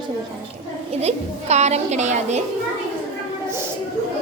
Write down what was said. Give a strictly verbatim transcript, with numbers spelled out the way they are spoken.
சொல்லி காமிக்கிறேன். இது காரம் கிடையாது.